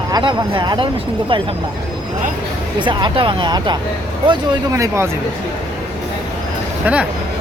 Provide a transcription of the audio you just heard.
আটা ভাঙা, আটার মেশিন তো পাইলাম না। আটা ভাঙা, আটা ওই যে ওই দোকানে পাওয়া যাবে, তাই না?